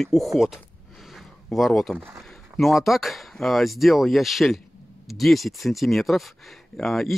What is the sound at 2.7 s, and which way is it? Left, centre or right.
Speech, centre.